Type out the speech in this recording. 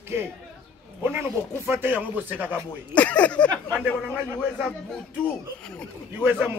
Ke mpo nano bokufa te, yango bosekaka boye. Bandeko na ngai, liwa eza butu, liwa eza.